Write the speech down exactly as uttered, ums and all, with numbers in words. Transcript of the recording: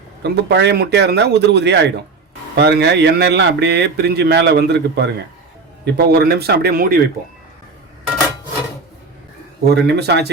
ரொம்ப பழைய முட்டையாக இருந்தால் உதிரி உதிரியாக ஆகிடும். பாருங்கள், எண்ணெய்லாம் அப்படியே பிரிஞ்சு மேலே வந்திருக்கு பாருங்கள். இப்போ ஒரு நிமிஷம் அப்படியே மூடி வைப்போம். ஒரு நிமிஷம் ஆச்சு.